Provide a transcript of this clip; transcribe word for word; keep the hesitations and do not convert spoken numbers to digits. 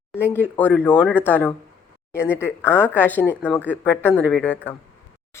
അല്ലെങ്കിൽ ഒരു ലോൺ എടുത്താലോ? എന്നിട്ട് ആ കാശിന് നമുക്ക് പെട്ടെന്നൊരു വീട് വെക്കാം.